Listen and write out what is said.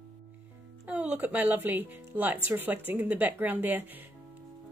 Oh, look at my lovely lights reflecting in the background there.